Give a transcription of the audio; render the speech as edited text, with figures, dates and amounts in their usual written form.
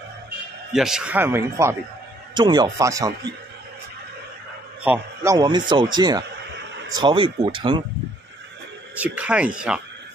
也是汉文化的重要发祥地。好，让我们走进曹魏古城，去看一下。